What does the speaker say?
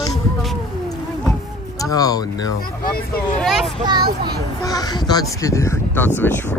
Oh, no. Tada deschide, uitați-vă ce.